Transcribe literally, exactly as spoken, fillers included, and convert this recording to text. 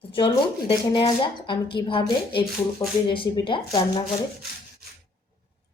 চলুন দেখে নেওয়া যাক আমি কিভাবে এই ফুলকপির রেসিপিটা রান্না করি।